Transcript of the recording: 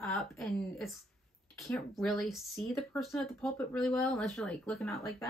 up and it's can't really see the person at the pulpit really well unless you're like looking out like that.